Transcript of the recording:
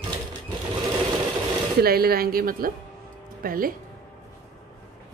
सिलाई लगाएंगे, मतलब पहले।